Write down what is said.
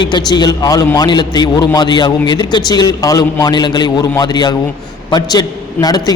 கட்சிகள் ஆளும் மாநிலத்தை ஒரு மாதிரியாகவும் எதிர்க்கட்சிகள் ஆளும் மாநிலங்களை ஒரு மாதிரியாகவும் பட்ஜெட் நடத்தி.